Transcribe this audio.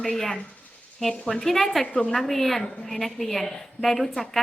เรียน เหตุผลที่ได้จัดกลุ่มนักเรียนเพื่อให้นักเรียนได้รู้จักกัน